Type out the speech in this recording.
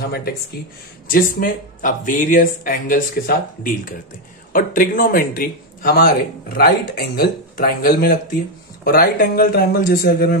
Mathematics की, जिसमें आप वेरियस एंगल्स के साथ डील करते हैं। और ट्रिग्नोमेट्री हमारे right angle triangle में लगती है। और right angle triangle जैसे अगर मैं